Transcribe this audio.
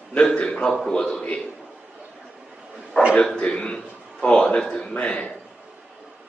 นึกถึงครอบครัวตัวเอง นึกถึงพ่อนึกถึงแม่